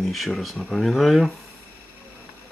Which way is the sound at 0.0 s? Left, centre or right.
Centre.